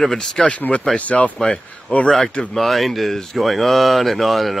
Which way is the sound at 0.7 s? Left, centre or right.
Left.